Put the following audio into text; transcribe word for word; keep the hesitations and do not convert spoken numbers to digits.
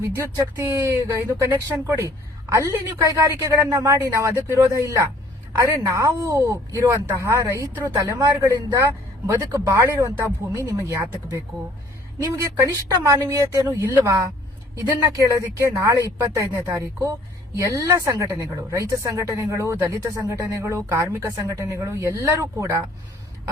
ವಿದ್ಯುತ್ ಶಕ್ತಿ ಇದು ಕನೆಕ್ಷನ್ ಕೊಡಿ, ಅಲ್ಲಿ ನೀವು ಕೈಗಾರಿಕೆಗಳನ್ನ ಮಾಡಿ, ನಾವು ಅದಕ್ಕೆ ವಿರೋಧ ಇಲ್ಲ. ಆದ್ರೆ ನಾವು ಇರುವಂತಹ ರೈತರು ತಲೆಮಾರುಗಳಿಂದ ಬದುಕು ಬಾಳಿರುವಂತಹ ಭೂಮಿ ನಿಮಗೆ ಯಾತಕ್ ಬೇಕು? ನಿಮಗೆ ಕನಿಷ್ಠ ಮಾನವೀಯತೆನೂ ಇಲ್ವಾ? ಇದನ್ನ ಕೇಳೋದಿಕ್ಕೆ ನಾಳೆ ಇಪ್ಪತ್ತೈದನೇ ತಾರೀಕು ಎಲ್ಲ ಸಂಘಟನೆಗಳು, ರೈತ ಸಂಘಟನೆಗಳು, ದಲಿತ ಸಂಘಟನೆಗಳು, ಕಾರ್ಮಿಕ ಸಂಘಟನೆಗಳು ಎಲ್ಲರೂ ಕೂಡ.